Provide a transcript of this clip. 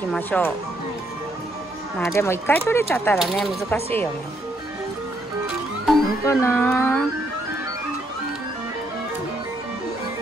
きましょう。まあでも一回取れちゃったらね、難しいよね。どうかな。